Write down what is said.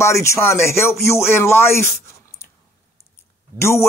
Somebody trying to help you in life, do